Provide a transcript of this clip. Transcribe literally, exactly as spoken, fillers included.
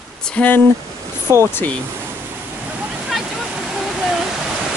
ten forty. I want to try and do it before the...